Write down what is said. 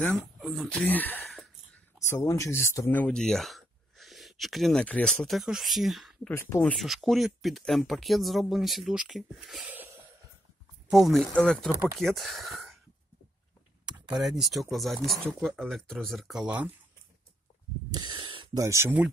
Йдемо внутрі салончик зі сторони водія. Шкіряне кресло також всі, тобто повністю в шкурі, під М-пакет зроблені сідушки. Повний електропакет. Передні стекла, задні стекла, електрозеркала. Далі.